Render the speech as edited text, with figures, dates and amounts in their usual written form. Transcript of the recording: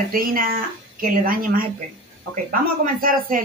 Rutina que le dañe más el pelo. Ok, vamos a comenzar a hacer.